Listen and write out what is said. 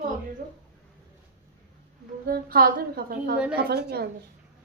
Alıyorum. Buradan kaldır bir kafanı. Kaldır. Kafanı kaldır.